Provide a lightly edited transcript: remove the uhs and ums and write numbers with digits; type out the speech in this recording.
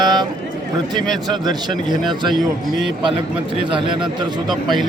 प्रतिमेचं दर्शन घेण्याचा योग मी पालकमंत्री झाल्यानंतर सुद्धा पहिल्या.